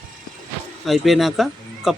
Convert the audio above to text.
అయిపోయినాక.